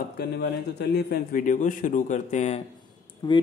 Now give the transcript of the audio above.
बात करने वाले हैं। तो चलिए फ्रेंड्स, वीडियो को शुरू करते हैं।